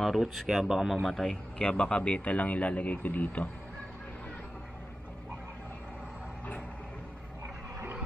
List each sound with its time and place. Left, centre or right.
0.0 s speech: centre
1.1 s speech: centre; by 3.4 s left